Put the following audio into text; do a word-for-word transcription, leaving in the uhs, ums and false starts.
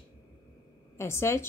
S H.